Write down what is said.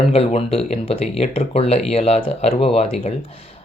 உண்டு என்பதை ஏற்றுக்கொள்ள இயலாத அருவவாதிகள்.